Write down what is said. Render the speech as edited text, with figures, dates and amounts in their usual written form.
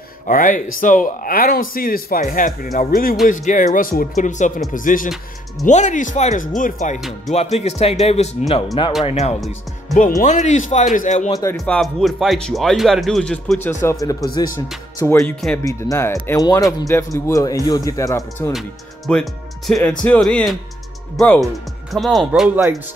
All right, so I don't see this fight happening. I really wish Gary Russell would put himself in a position. One of these fighters would fight him. Do I think it's Tank Davis? No, not right now at least. But one of these fighters at 135 would fight you. All you got to do is just put yourself in a position to where you can't be denied. And one of them definitely will, and you'll get that opportunity. But until then, bro, come on, bro. Like,